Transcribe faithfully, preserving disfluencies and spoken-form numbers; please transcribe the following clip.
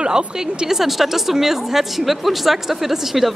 Aufregend die ist, anstatt dass du mir herzlichen Glückwunsch sagst dafür, dass ich wieder